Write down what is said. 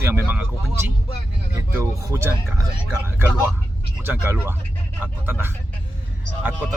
Yang memang aku benci itu hujan kat luar. Hujan kat luar. Aku tak nak. Aku tak.